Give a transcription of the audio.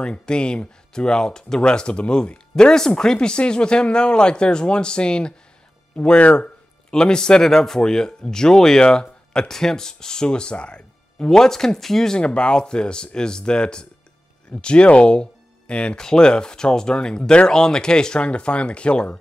Theme throughout the rest of the movie. There is some creepy scenes with him though. Like there's one scene where, let me set it up for you. Julia attempts suicide. What's confusing about this is that Jill and Cliff, Charles Durning, they're on the case trying to find the killer.